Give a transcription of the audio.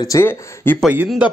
இப்போ இந்த